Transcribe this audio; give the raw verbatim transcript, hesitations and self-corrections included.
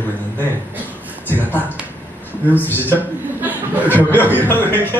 했는데 제가 딱 왜 웃으시죠? 변명이라고 얘기.